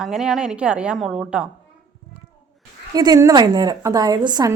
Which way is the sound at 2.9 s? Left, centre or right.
Centre.